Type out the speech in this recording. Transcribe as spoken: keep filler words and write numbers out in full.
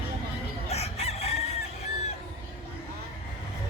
(no speech)